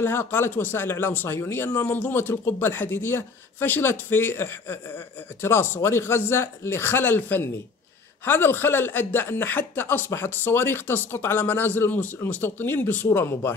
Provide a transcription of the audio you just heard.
قالت وسائل إعلام صهيونية أن منظومة القبة الحديدية فشلت في اعتراض صواريخ غزة لخلل فني. هذا الخلل أدى أن حتى أصبحت الصواريخ تسقط على منازل المستوطنين بصورة مباشرة.